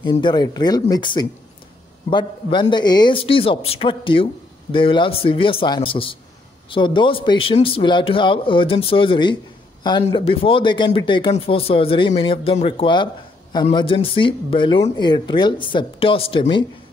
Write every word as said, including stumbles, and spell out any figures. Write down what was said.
Interatrial mixing. But when the A S D is obstructive, they will have severe cyanosis. So those patients will have to have urgent surgery, and before they can be taken for surgery, many of them require emergency balloon atrial septostomy.